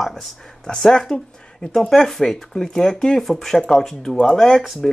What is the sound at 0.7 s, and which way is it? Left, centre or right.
Speech, centre.